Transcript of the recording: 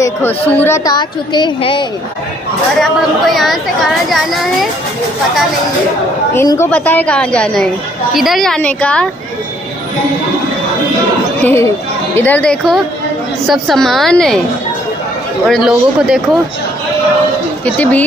देखो सूरत आ चुके हैं और अब हमको यहाँ से कहाँ जाना है पता नहीं है। इनको पता है कहाँ जाना है, किधर जाने का। इधर देखो सब सामान है और लोगों को देखो कितनी भीड़।